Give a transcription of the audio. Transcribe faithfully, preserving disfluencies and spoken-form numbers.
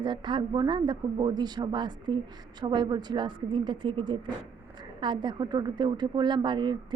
আর থাকবো না। দেখো বৌদি সব আসতি সবাই বলছিল আজকে দিনটা থেকে যেতে। আর দেখো টোটোতে উঠে পড়লাম বাড়ির।